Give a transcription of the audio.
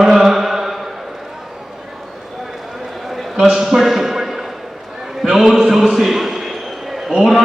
ಬಹಳ ಕಷ್ಟಪಟ್ಟು ಬೆವರು ಸುರಿಸಿ ಹೋರಾಟ.